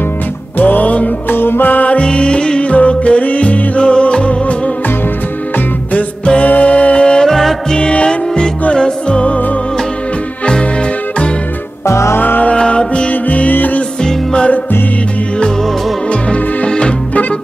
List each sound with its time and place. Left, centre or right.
0.6 s music: left
1.3 s music: left
2.0 s music: left
2.7 s music: left
6.4 s music: left
7.2 s music: centre
7.7 s music: left
10.4 s music: left
12.2 s music: left
12.4 s music: left
13.1 s music: left
14.0 s music: left
16.1 s music: left